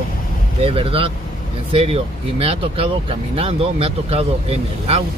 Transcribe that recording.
De verdad, en serio. Y me ha tocado caminando, me ha tocado en el auto.